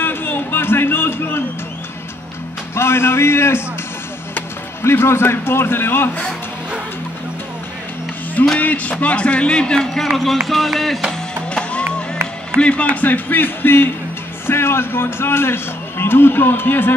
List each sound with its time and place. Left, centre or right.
0.0 s a sound: left
2.7 s a man's voice: left
4.8 s a man's voice: left
8.5 s speech: left; by 11.0 s centre
12.5 s a man's voice: left